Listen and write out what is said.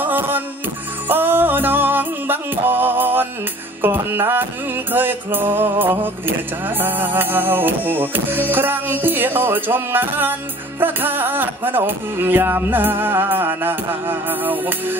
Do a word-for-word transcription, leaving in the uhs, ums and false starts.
น โอ้น้องบังอ่อนก่อนนั้นเคยคลอเคลียเจ้า ครั้งเที่ยวชมงานพระธาตุพนมยามหน้าหนาว